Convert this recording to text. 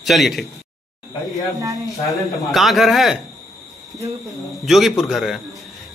चलिए ठीक। कहाँ घर है? जोगीपुर घर है।